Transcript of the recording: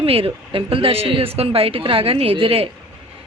మీరు టెంపుల్ దర్శనం చేసుకొని బయటకు రాగానే ఎదురే.